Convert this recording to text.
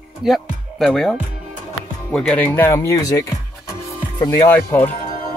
Yep, there we are. We're getting now music from the iPod.